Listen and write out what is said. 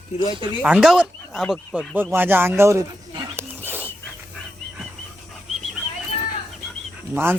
फिरवाय तरी. अंगावर हा बघ बघ बघ, माझ्या अंगावर येत. मान.